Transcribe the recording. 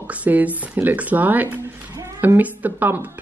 Boxes, it looks like. A Mr. Bump.